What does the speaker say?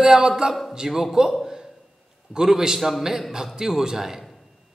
दया मतलब जीवों को गुरु वैष्णव में भक्ति हो जाए।